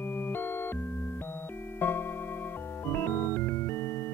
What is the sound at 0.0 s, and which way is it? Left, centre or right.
Music, left.